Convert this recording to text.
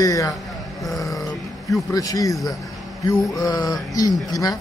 Più precisa, più intima.